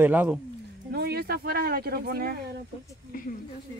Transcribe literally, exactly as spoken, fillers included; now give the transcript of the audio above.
De lado. No, yo esta afuera se la quiero poner.